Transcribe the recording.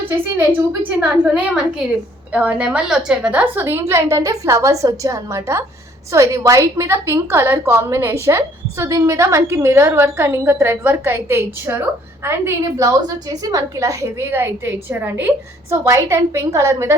వచ్చేసి నేను చూపించిన దాంట్లోనే మనకి నెమళ్ళు వచ్చాయి కదా. సో దీంట్లో ఏంటంటే ఫ్లవర్స్ వచ్చాయి అనమాట. సో ఇది వైట్ మీద pink colour combination. So దీని మీద మనకి mirror work and ఇంకా థ్రెడ్ వర్క్ అయితే ఇచ్చారు. అండ్ దీని బ్లౌజ్ వచ్చేసి మనకి ఇలా హెవీగా అయితే ఇచ్చారండి. So white and pink colour మీద.